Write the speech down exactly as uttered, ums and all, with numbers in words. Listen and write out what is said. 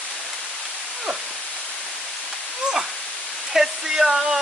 테스야.